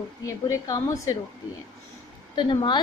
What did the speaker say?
रोकती है, बुरे कामों से रोकती है। तो नमाज।